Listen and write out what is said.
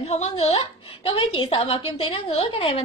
Không có ngứa. Có mấy chị sợ màu kim tuyến nó ngứa, cái này mình.